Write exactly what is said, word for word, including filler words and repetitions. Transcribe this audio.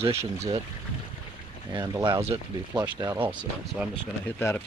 Positions it and allows it to be flushed out also. So I'm just gonna hit that a